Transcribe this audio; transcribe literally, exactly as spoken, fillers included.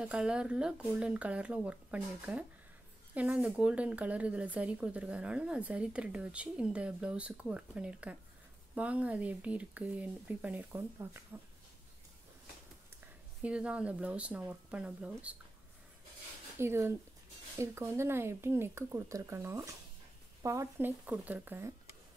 கலரில் கோல்டன் கலரில் ஒர்க் பண்ணியிருக்கேன். ஏன்னா இந்த கோல்டன் கலர் இதில் ஜரி கொடுத்துருக்கறதுனால நான் ஜரி த்ரெட் வச்சு இந்த ப்ளவுஸுக்கு ஒர்க் பண்ணியிருக்கேன். வாங்க அது எப்படி இருக்குது, எப்படி பண்ணியிருக்கோன்னு பார்க்கலாம். இதுதான் அந்த ப்ளவுஸ், நான் ஒர்க் பண்ண ப்ளவுஸ். இது வந்து இதுக்கு வந்து நான் எப்படி நெக்கு கொடுத்துருக்கேன்னா பார்ட் நெக் கொடுத்துருக்கேன்.